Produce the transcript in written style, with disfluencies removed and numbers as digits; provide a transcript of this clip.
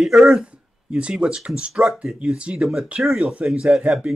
The earth, you see what's constructed. You see the material things that have been